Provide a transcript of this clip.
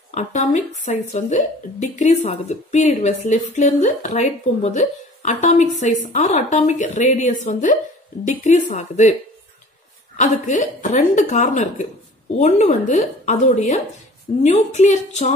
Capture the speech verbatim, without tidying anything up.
Atomic size வந்து degrees ஆகுது. Period wise லெஃப்ட்ல இருந்து ரைட் போகும்போது atomic size or atomic radius வந்து டிக்ரீஸ் ஆகுது. அதுக்கு ரெண்டு காரணம் இருக்கு. ஒன்னு வந்து அதோடைய நியூக்ளியர்.